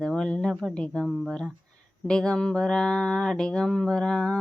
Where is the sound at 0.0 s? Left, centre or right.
Centre.